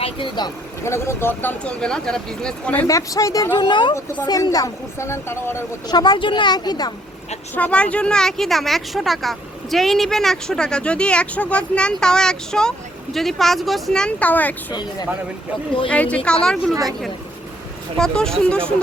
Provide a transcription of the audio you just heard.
পাইকারি দাম, এখানে কোনো দরদাম চলবে না। যারা বিজনেস করেন মানে ব্যবসায়ীদের জন্য সেম দাম। খুচরা নেন তারা অর্ডার করতে পারবেন। সবার জন্য একই দাম, সবার জন্য একই দাম, 100 টাকা। যেই নেবেন 100 টাকা। যদি 100 গজ নেন তাও 100, যদি 5 গজ নেন তাও 100। এই যে কালারগুলো দেখেন কত সুন্দর সুন্দর।